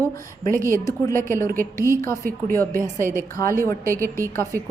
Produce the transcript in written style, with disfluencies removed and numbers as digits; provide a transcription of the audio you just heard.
ಬೆಳಗ್ಗೆ ಎದ್ದು ಕೂಡಲೇ ಕೆಲವರಿಗೆ ಟೀ ಕಾಫಿ ಕುಡಿಯೋ ಅಭ್ಯಾಸ ಇದೆ. ಖಾಲಿ ಹೊಟ್ಟೆಗೆ ಟೀ ಕಾಫಿ.